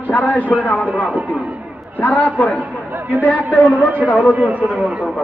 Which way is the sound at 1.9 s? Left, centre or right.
Left.